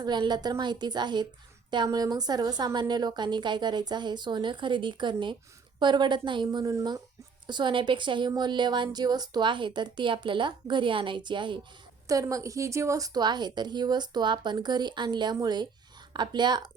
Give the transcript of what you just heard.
सगळ्यांना तर माहितीच आहेत. त्यामुळे मग सर्वसामान्य लोकांनी काय करायचं आहे, सोनं खरेदी करणे परवडत नाही, म्हणून मग सोन्यापेक्षाही मौल्यवान जी वस्तू आहे तर ती आपल्याला घरी आणायची आहे. तर मग ही जी वस्तू आहे तर ही वस्तू आपण घरी आणल्यामुळे आपल्या.